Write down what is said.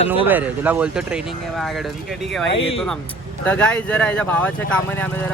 Noob आहे रे, तुला बोलतो ट्रेनिंग आहे माझ्याकडून. ठीक आहे, ठीक आहे भाई, येतो ना. तर काय जरा याच्या भावाच्या कामाने आम्ही जरा.